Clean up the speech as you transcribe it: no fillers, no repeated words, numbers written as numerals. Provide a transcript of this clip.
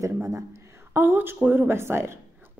Mənə. Ağac qoyur və sair.